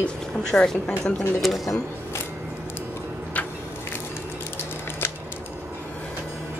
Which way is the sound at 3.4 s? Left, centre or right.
Left.